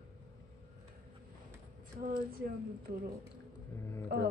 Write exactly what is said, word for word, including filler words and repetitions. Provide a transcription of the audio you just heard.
チャージドロー。うん、これ。